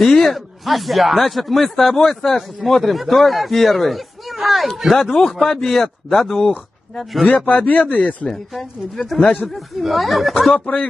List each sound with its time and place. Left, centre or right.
0.0 s speech: centre
5.1 s a man's voice: centre
5.6 s speech: centre
7.4 s speech: left
8.0 s speech: left
8.3 s speech: centre
10.5 s speech: left